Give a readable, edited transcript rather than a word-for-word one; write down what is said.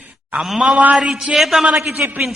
అమ్మవారి చేత మనకి చెప్పింది.